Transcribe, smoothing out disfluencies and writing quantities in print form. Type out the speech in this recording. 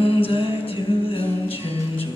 在天亮前。